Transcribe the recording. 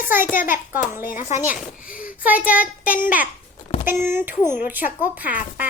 เคยเจอแบบกล่องเลยนะคะเนี่ย เคยเจอเป็นแบบเป็นถุงรสช็อกโกพาปะ